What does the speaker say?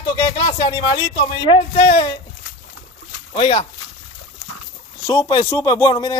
Esto qué clase de animalito, mi gente. Oiga, súper, súper bueno. Miren.